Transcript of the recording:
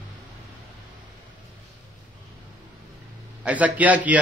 ऐसा क्या किया?